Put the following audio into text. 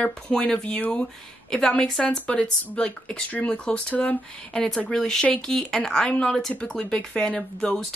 Point of view, if that makes sense, but it's like extremely close to them and it's like really shaky, and I'm not a typically big fan of those.